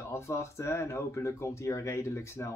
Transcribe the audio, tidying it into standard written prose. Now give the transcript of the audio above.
Afwachten en hopelijk komt hij er redelijk snel.